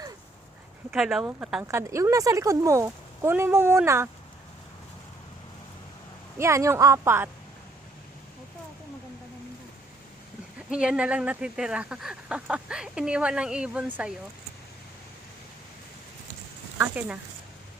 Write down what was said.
Kala mo matangkad. Yung nasa likod mo, kunin mo muna. Yan, yung apat. Ito, ate, maganda-ganda. Yan na lang natitira. Iniwan ng ibon sa'yo. Akin na.